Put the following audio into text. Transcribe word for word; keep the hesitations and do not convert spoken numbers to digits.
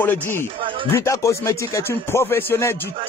Le dire. Grita Cosmétique est une professionnelle du